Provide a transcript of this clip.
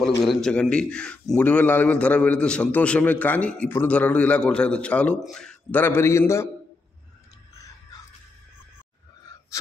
వివరించకండి. 3000 4000 ధర వెళితే సంతోషమే, కానీ ఇప్పుడు ధరలు ఇలా కొనసాగితే చాలు. ధర పెరిగిందా?